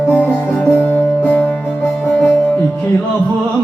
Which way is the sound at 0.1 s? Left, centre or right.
Left.